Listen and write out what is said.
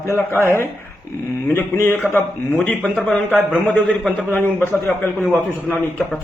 आपल्याला काय आहे, म्हणजे कुणी एक आता मोदी पंतप्रधान काय, ब्रह्मदेव जरी पंतप्रधान येऊन बसला तरी आपल्याला कोणी वाचू शकणार नाही इतक्या.